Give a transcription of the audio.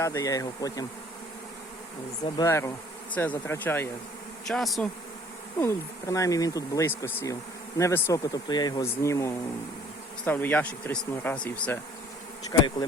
Я його потім заберу. Це затрачає часу. Ну, принаймні він тут близько сів. Невисоко, тобто я його зніму, ставлю ящик, трісну раз і все. Чекаю, коли.